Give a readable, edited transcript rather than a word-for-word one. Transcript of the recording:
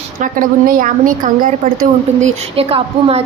అక్కడ ఉన్న యామిని కంగారు పడుతూ ఉంటుంది. ఇక అప్పు.